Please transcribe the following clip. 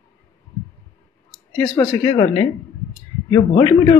त्यसपछि के गर्ने, यो भोल्टमिटर।